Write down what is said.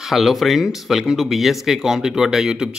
Hello friends, welcome to BSK Competitive Adda YouTube.